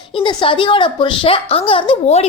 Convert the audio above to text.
இந்த சதியோட புருஷன் அங்க இருந்து ஓடி.